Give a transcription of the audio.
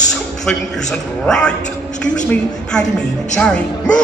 Something isn't right. Excuse me, pardon me, sorry.